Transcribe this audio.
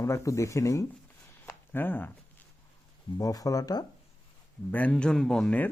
আমরা একটু দেখে নেই। হ্যাঁ, বফলাটা ব্যঞ্জন বর্ণের।